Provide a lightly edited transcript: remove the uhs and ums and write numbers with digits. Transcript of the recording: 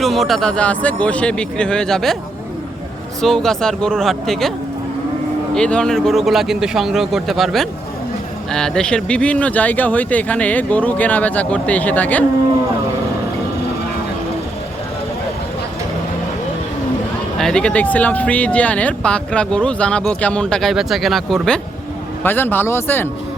মোটা তাজা আছে, গোশে বিক্রি হয়ে যাবে চৌগাছার গরুর হাট থেকে। এই ধরনের গরুগুলা কিন্তু সংগ্রহ করতে পারবেন। দেশের বিভিন্ন জায়গা হইতে এখানে গরু কেনা বেচা করতে এসে থাকে। এদিকে দেখছিলাম ফ্রিজিয়ানের পাকড়া গরু, জানাবো কেমন টাকায় বেচা কেনা করবে। ভাইজান ভালো আছেন?